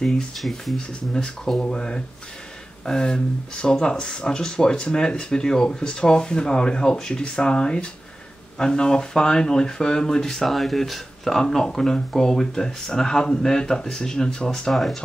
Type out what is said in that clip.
These two pieces in this colourway. So that's, I just wanted to make this video because talking about it helps you decide. And now I've finally firmly decided that I'm not going to go with this, and I hadn't made that decision until I started.